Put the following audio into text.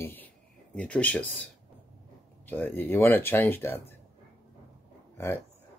Nutritious. So you want to change that, right?